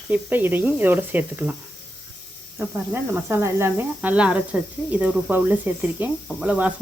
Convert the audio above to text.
இப்போ இதையும் இதோட சேர்த்துக்கலாம். இப்போ பாருங்கள், இந்த மசாலா எல்லாமே நல்லா அரைச்சி வச்சு இதை ஒரு பவுலில் சேர்த்துருக்கேன். அவ்வளோ வாசம்.